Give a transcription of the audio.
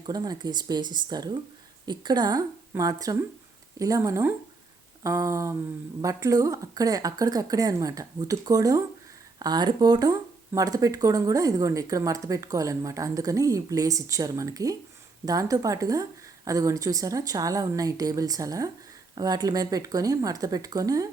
కూడా మనకి స్పేస్ ఇస్తారు. ఇక్కడ మాత్రం ఇలా మనం బట్టలు అక్కడికక్కడే అనమాట ఉతుక్కోవడం, ఆరిపోవటం, మడత పెట్టుకోవడం కూడా ఇదిగోండి ఇక్కడ మడత పెట్టుకోవాలన్నమాట. అందుకని ఈ ప్లేస్ ఇచ్చారు మనకి. దాంతోపాటుగా అదిగోండి చూసారా, చాలా ఉన్నాయి టేబుల్స్. అలా వాటి మీద పెట్టుకొని మడత పెట్టుకొని.